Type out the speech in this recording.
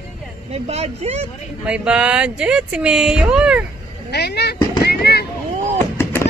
May budget. May budget si Mayor. Ayun na, ayun na. Oo.